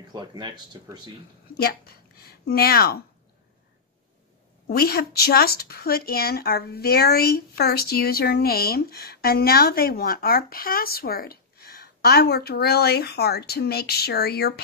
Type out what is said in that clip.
Click Next to proceed. Yep. Now, we have just put in our very first username, and now they want our password. I worked really hard to make sure your